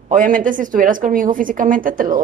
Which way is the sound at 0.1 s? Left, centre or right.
Right.